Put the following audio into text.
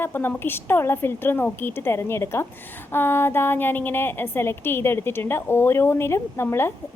അപ്പോൾ നമുക്കിഷ്ടമുള്ള ഫിൽറ്റർ നോക്കിയിട്ട് തിരഞ്ഞെടുക്കാം. അതാ ഞാനിങ്ങനെ സെലക്ട് ചെയ്തെടുത്തിട്ടുണ്ട്. ഓരോന്നിലും നമ്മൾ